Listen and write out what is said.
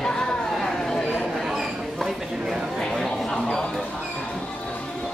ไม่เป็นอย่างเงี้ย